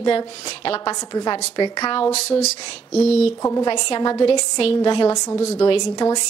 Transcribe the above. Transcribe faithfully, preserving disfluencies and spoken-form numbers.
Ela passa por vários percalços e como vai se amadurecendo a relação dos dois. Então, assim,